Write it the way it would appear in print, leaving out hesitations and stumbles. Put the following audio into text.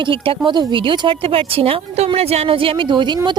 ঠিকঠাক মতো ভিডিও ছাড়তে পারছি না। তোমরা জানো যে আমি 2 দিন মতো।